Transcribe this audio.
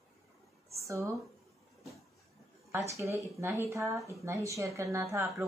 सो आज के लिए इतना ही था, इतना ही शेयर करना था आप लोग।